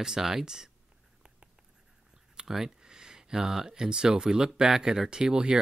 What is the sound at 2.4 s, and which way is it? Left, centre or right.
Speech, centre.